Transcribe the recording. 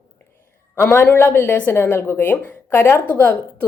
അമാനുള്ള ബിൽഡേഴ്സിന് നൽകുകയും കരാർ തുക